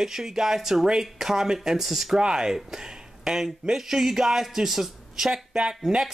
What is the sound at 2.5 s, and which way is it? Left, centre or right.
A man's voice, centre.